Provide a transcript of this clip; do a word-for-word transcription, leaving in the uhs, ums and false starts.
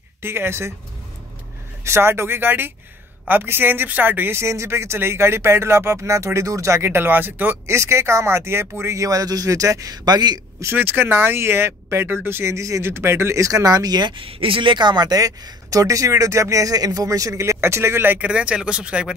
ठीक है। ऐसे स्टार्ट होगी गाड़ी आपकी, C N G पे स्टार्ट हुई है, C N G पे चलेगी गाड़ी। पेट्रोल आप अपना थोड़ी दूर जाके डलवा सकते हो। इसके काम आती है पूरे ये वाला जो स्विच है। बाकी स्विच का नाम ही है petrol to C N G, C N G to petrol, इसका नाम ही है, इसीलिए काम आता है। छोटी सी वीडियो थी अपनी ऐसे इन्फॉर्मेशन के लिए। अच्छी लगी लाइक कर दें, चैनल को सब्सक्राइब कर।